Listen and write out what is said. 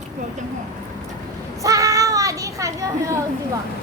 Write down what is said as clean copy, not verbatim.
เราจังหวะ สวัสดีค่ะที่เราสิบอก